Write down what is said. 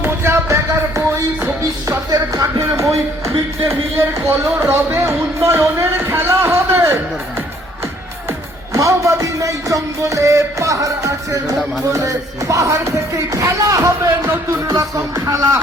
মোজা ব্যাগার বই, ভবিষ্যতের কাঠের মই, মিড ডে মিলের কলরবে উন্নয়নের খেলা হবে। সুন্দর গান। মাওবাদী নেই জঙ্গলে, পাহাড় আছে মঙ্গলে, পাহাড় থেকেই খেলা হবে নতুন রকম খেলা।